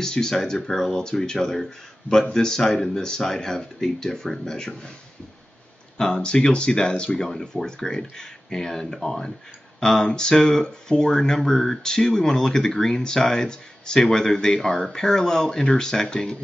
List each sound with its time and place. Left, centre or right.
0.0 s speech: centre
5.9 s speech: centre